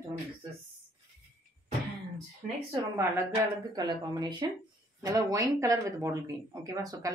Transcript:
And next ரொம்ப அழகு அழகு கலர் காம்பினேஷன், நல்லா wine colour with bottle green, ஓகேவா? ஸோ.